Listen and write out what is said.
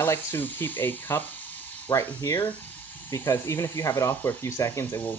I like to keep a cup right here because even if you have it off for a few seconds, it will